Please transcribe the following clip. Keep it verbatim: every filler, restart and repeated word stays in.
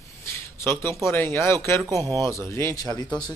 Só que tem um porém, ah, eu quero com rosa. Gente, ali tá.